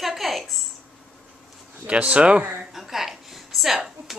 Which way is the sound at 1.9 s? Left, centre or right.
Right.